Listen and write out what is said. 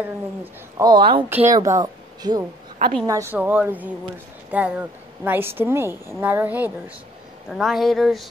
Than this. Oh, I don't care about you. I be nice to all the viewers that are nice to me and not are haters. They're not haters.